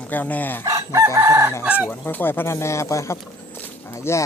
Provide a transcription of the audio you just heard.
ก้าวหน้าในการพัฒนาสวนค่อยๆพัฒนาไปครับ หญ้า